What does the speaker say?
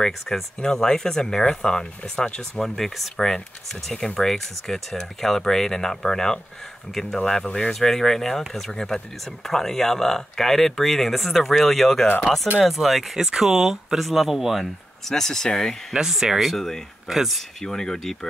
Breaks, because you know, life is a marathon. It's not just one big sprint. So taking breaks is good to recalibrate and not burn out. I'm getting the lavaliers ready right now because we're about to do some pranayama. Guided breathing. This is the real yoga. Asana is like, it's cool, but it's level 1. It's necessary. Necessary. Absolutely. Because if you want to go deeper.